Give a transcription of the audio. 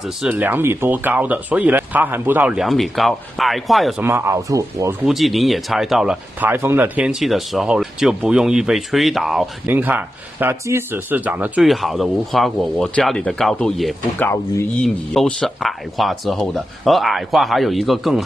只是2米多高的，所以呢，它还不到2米高。矮化有什么好处？我估计您也猜到了，台风的天气的时候就不容易被吹倒。您看，啊，即使是长得最好的无花果，我家里的高度也不高于1米，都是矮化之后的。而矮化还有一个更